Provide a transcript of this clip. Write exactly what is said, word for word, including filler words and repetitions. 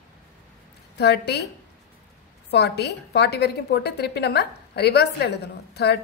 Thirty, forty, forty வரைக்கும் போட்டு திருப்பி நம்ம ரிவர்ஸில் எழுதணும்.